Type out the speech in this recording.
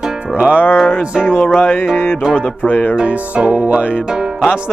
For hours he will ride o'er the prairie so wide, past